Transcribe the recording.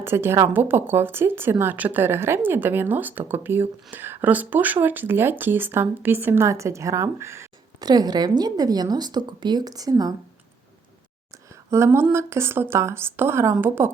Грам в упаковці, ціна 4 гривні 90 копійок. Розпушувач для тіста 18 грам, 3 гривні 90 копійок ціна. Лимонна кислота 100 грам в упаковці.